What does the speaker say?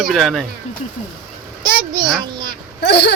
Biryani. Cake biryani.